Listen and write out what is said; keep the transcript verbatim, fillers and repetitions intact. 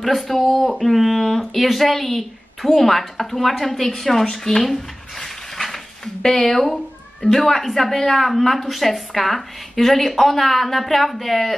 Po prostu mm, jeżeli tłumacz, a tłumaczem tej książki był, była Izabela Matuszewska, jeżeli ona naprawdę